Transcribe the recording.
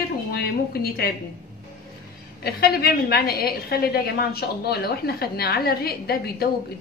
وممكن يتعبني. الخل بيعمل معانا إيه؟ الخل ده يا جماعة ان شاء الله لو إحنا خدناه على الريق ده بيدوب.